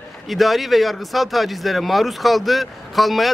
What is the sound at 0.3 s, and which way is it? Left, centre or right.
Speech, centre.